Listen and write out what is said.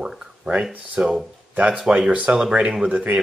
Work, right? So that's why you're celebrating with the Three of